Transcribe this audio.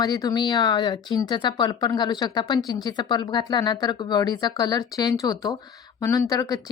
मध्ये तुम्ही चिंचेचा पल्प पण घालू शकता, पण चिंचेचा पल्प घातला ना तर वडीचा कलर चेंज होतो, म्हणून तर.